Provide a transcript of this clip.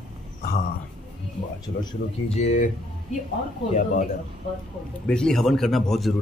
हाँ चलो शुरू कीजिए। ये और खोल दो क्या बात है। और खोल दो। बेसिकली हवन करना बहुत ज़रूरी।